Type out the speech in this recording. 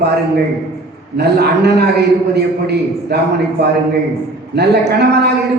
பாருங்கள். நல்ல அண்ணனாக இருப்பது எப்படி? ராமனை பாருங்கள். நல்ல கணவனாக.